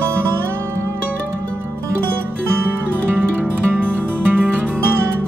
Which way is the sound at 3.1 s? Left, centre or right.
Right.